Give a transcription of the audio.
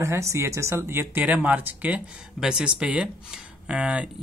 है CHSL, ये 13 मार्च के बेसिस पे ये।